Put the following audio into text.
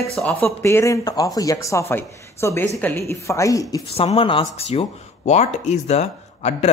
Of a parent of a x of I. So basically, if someone asks you what is the address